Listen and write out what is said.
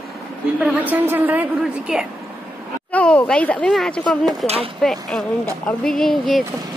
प्रवचन चल रहे हैं गुरु जी के। तो गाइस अभी मैं आ चुका हूँ अपने प्लाट पे एंड अभी ये सब।